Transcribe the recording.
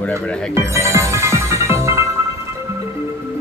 Whatever the heck your name is.